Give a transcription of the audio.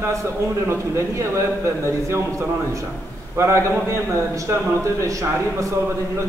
هست عمر اینا طولانیه و به مریضی ها مبتلا نمی‌شن. و اگر ما بیایم بیشتر مناطق شهری مثال بدیم، اینا.